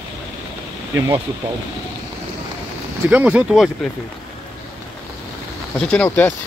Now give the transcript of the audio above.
E mostra o pau. Estivemos junto hoje, prefeito. A gente enaltece.